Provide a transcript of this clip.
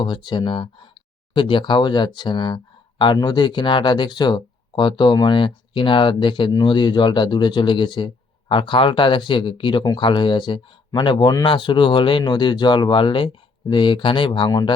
হচ্ছে না, দেখাও যাচ্ছে না। আর নদীর কিনারাটা দেখছো কত, মানে কিনারা দেখে নদীর জলটা দূরে চলে গেছে। আর খালটা দেখছি কীরকম খাল হয়ে আছে, মানে বন্যা শুরু হলেই নদীর জল বাড়লেই কিন্তু এখানেই ভাঙনটা।